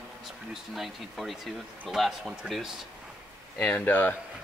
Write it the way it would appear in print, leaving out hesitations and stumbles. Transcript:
Was produced in 1942, the last one produced. And